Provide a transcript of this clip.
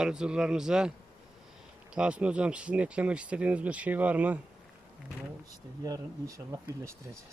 Arıcılarımıza. Tahsin Hocam, sizin eklemek istediğiniz bir şey var mı? Vallahi işte yarın inşallah birleştireceğiz.